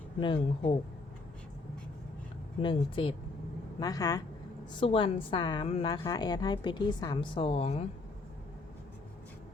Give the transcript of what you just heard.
16 17 นะคะ ส่วน 3 นะคะ แอดให้ไปที่ 32